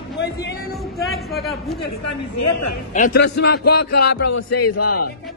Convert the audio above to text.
Mas ele não traz vagabundo essa camiseta. Eu trouxe uma coca lá pra vocês lá.